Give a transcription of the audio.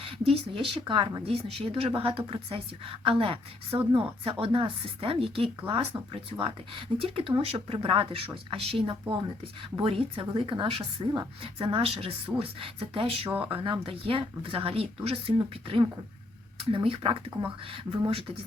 Дійсно, є ще карма, дійсно, ще є дуже багато процесів, але все одно це одна з систем, в якій класно працювати. Не тільки тому, щоб прибрати щось, а ще й наповнитись. Бо рід – це велика наша сила, це наш ресурс, це те, що нам дає взагалі дуже сильну підтримку. На моїх практикумах ви можете дізнатися.